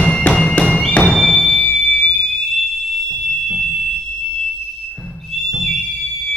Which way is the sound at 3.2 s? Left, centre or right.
Centre.